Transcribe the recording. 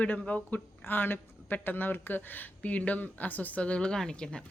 വിടുമ്പോൾ ആണ് പെട്ടെന്ന് അവർക്ക് വീണ്ടും അസ്വസ്ഥതകൾ കാണിക്കുന്നത്.